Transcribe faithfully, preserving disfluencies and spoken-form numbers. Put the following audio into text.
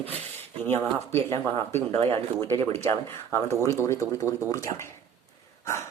ഇനി അവൻ അപ്പി എല്ലാം അപ്പി കൊണ്ടുപോയി അവന് തൂറ്റല് പിടിച്ചവൻ അവൻ തൂറി തൂറി തൂറി തൂറി തൂറി ചാവട്ടെ.